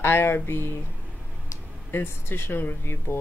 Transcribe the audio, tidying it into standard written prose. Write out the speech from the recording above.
IRB, Institutional Review Board.